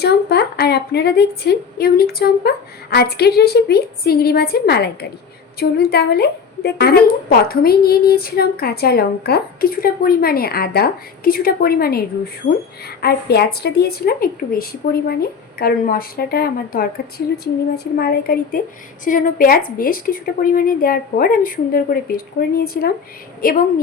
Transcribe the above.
চম্পা আর আপনারা দেখছেন ইউনিক চম্পা। আজকের রেসিপি চিংড়ি মাছের মালাইকারি। চলুন তাহলে আমি প্রথমেই নিয়ে নিয়েছিলাম কাঁচা লঙ্কা, কিছুটা পরিমাণে আদা, কিছুটা পরিমাণে রসুন আর পেঁয়াজটা দিয়েছিলাম একটু বেশি পরিমাণে, কারণ মশলাটা আমার দরকার ছিল চিংড়ি মাছের মালাইকারিতে। সেজন্য পেঁয়াজ বেশ কিছুটা পরিমাণে দেওয়ার পর আমি সুন্দর করে পেস্ট করে নিয়েছিলাম এবং।